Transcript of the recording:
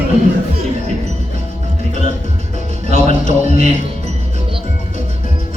อันนี้ก็เลิศ เราบรรจงไง